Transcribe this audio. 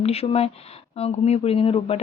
এমনি সময় ঘুমিয়ে পড়ি, কিন্তু রোববার।